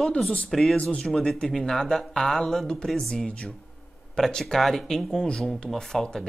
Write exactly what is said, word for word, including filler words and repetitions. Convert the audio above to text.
Todos os presos de uma determinada ala do presídio praticarem em conjunto uma falta.